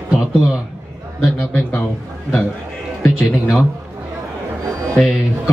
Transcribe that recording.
Thọ tua bên nó bên bầu đỡ cái chuyện này nó.